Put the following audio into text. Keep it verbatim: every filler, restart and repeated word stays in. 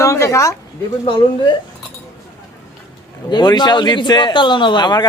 খা। ডেভিড মালুন রে। বরিশাল জিতছে। আমার।